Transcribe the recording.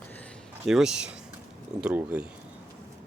І ось другий.